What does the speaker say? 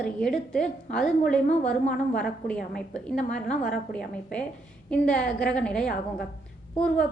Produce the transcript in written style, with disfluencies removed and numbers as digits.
எடுத்து அது மூலயமா வருமானம் வரக்கூடிய அமைப்பு, இந்த மாதிரிலாம் வரக்கூடிய அமைப்பு இந்த கிரக நிலை ஆகுங்க. பூர்வ